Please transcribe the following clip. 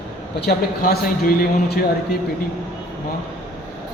પછી આપણે ખાસ અહીં જોઈ લેવાનું છે આ રીતે પેટીમાં.